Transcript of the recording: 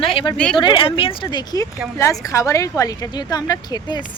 এবার ভেতরের অ্যাম্বিয়েন্সটা দেখি, প্লাস খাবারের কোয়ালিটি, যেহেতু আমরা খেতে এসেছি।